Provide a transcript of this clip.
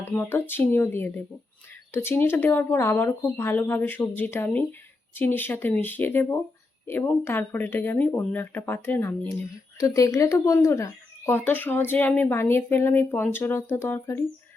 মতো চিনিও দিয়ে দেব। তো চিনিটা দেওয়ার পর আবারও খুব ভালোভাবে সবজিটা আমি চিনির সাথে মিশিয়ে দেব এবং তারপর এটাকে আমি অন্য একটা পাত্রে নামিয়ে নেব। তো দেখলে তো বন্ধুরা, কত সহজে আমি বানিয়ে ফেললাম এই পঞ্চরত্ন তরকারি।